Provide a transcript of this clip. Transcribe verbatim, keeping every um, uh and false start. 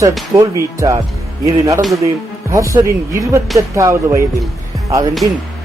தோல்வியுற்றார். இது நடந்தது ஹர்ஷரின் இருபத்தெட்டாவது வயதில். அதன்பின்.